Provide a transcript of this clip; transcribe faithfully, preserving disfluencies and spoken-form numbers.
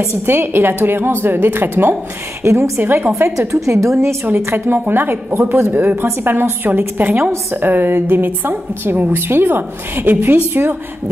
Et la tolérance des traitements. Et donc c'est vrai qu'en fait toutes les données sur les traitements qu'on a reposent principalement sur l'expérience des médecins qui vont vous suivre et puis sur